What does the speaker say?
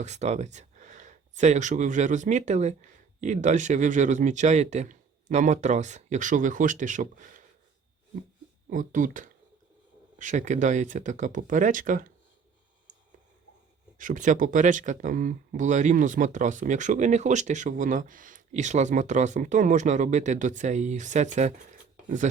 Ставиться. Це якщо ви вже розмітили, і далі ви вже розмічаєте на матрас. Якщо ви хочете, щоб отут ще кидається така поперечка, щоб ця поперечка там була рівно з матрасом. Якщо ви не хочете, щоб вона йшла з матрасом, то можна робити до цієї. І все це за.